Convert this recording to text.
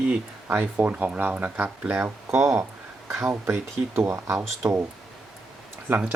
ที่ iPhone ของเรานะครับ แล้วก็เข้าไปที่ตัว AltStore หลังจาก